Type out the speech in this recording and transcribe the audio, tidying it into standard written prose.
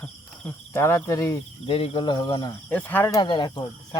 তাড়াতাড়ি, দেরি করলে হবে না। এ ছাড়ে না এখন।